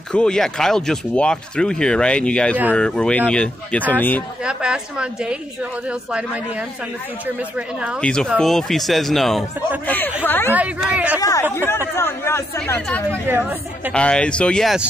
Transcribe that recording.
Cool. Yeah, Kyle just walked through here, right? And you guys were waiting to get something to eat? Yep, I asked him on a date. He said he'll slide in my DMs. I'm the future Miss Rittenhouse. He's a fool if he says no. Right? I agree. Yeah, you gotta tell him. You gotta send that to him. Yeah. All right, so yes.